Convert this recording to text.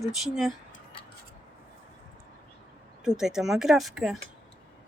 Trucinę. Tutaj tą agrafkę.